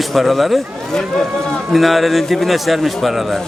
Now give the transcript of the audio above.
Paraları minarenin dibine sermiş paraları.